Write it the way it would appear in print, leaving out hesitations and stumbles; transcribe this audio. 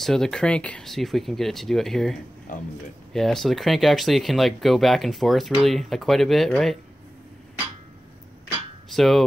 So the crank, see if we can get it to do it here. I'll move it. Yeah, so the crank actually can like go back and forth really like quite a bit, right? So.